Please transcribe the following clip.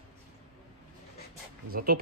Зато